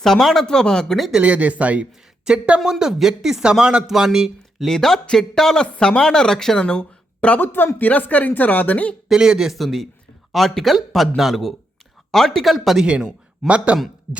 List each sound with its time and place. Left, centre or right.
0.0 s speech: centre
1.1 s speech: right; by 4.7 s centre
4.7 s speech: centre
7.3 s a woman's voice: left
9.0 s speech: centre
12.8 s speech: centre
13.4 s speech: centre
14.1 s speech: centre